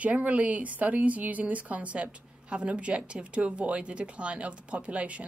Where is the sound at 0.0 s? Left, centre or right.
Right.